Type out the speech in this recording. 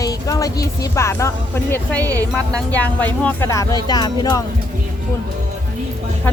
กล่องละ20 บาทเนาะเพิ่นเฮ็ดใส่ไอ้มัดหนังยางไว้ห่อกระดาษเลยจ้าพี่น้องคุณ